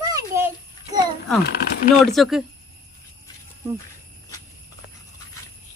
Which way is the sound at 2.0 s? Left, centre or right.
Centre.